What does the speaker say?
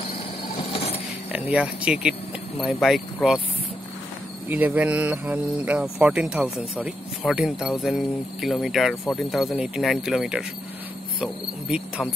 And yeah, check it, my bike cross 14,000 kilometer, 14,089 kilometer. So big thumbs.